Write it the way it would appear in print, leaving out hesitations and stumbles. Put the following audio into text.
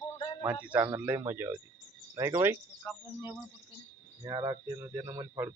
मातीचं अंगण लय मजा होती, नाही का बाई? न्या लागते ना, त्यानं मला फाड.